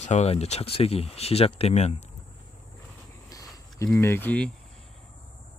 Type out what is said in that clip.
사과가 이제 착색이 시작되면 잎맥이.